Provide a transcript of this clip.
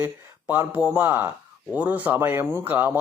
பார்ப்போமா? ஒரு சமயம்.